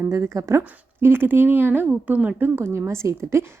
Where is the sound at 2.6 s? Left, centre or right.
Right.